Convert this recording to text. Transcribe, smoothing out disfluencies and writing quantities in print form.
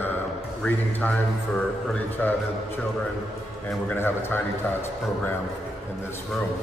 Reading time for early childhood children, and we're going to have a Tiny Tots program in this room.